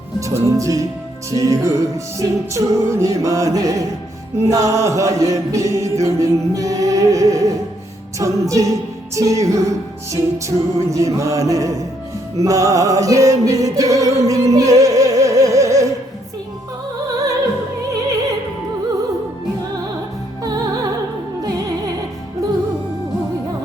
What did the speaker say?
천지 지으신 주님 안에 나의 믿음 있네. 천지 지으신 주님 안에 나의 믿음 있네. Sing Alleluia, Alleluia.